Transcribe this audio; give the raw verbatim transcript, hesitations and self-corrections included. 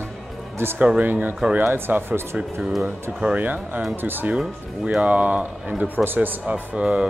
Discovering Korea. It's our first trip to, to Korea and to Seoul. We are in the process of uh,